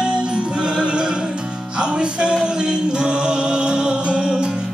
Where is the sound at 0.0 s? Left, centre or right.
Right.